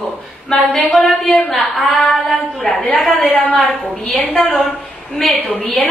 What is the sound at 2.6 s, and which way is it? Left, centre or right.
Speech, left.